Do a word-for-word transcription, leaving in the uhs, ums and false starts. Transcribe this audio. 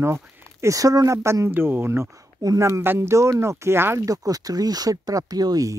È solo un abbandono, un abbandono che Aldo costruisce il proprio io.